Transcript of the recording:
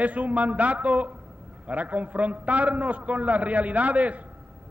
Es un mandato para confrontarnos con las realidades.